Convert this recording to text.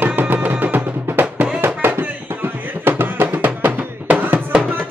Ó pàdé ìyọ̀ Èdùmàrè. Àtọ́bàjẹ́.